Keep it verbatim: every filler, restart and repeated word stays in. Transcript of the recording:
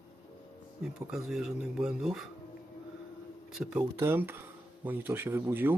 Nie pokazuje żadnych błędów. C P U temp. Monitor się wybudził.